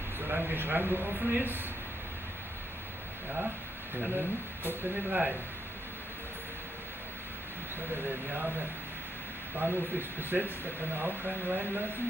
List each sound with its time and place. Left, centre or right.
0.3 s speech: right
4.2 s speech: right
7.9 s speech: right
9.6 s speech: right